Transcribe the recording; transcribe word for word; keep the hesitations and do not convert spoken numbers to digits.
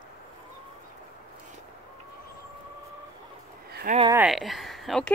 All right. Okay.